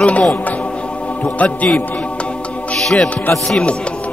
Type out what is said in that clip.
Monde تقدم الشاب قاسيمو.